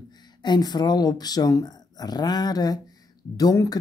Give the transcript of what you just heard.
En vooral op zo'n rare, donkere.